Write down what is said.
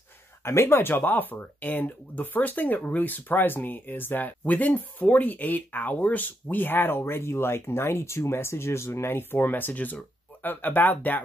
I made my job offer, and the first thing that really surprised me is that within 48 hours, we had already like 92 messages or 94 messages or about that.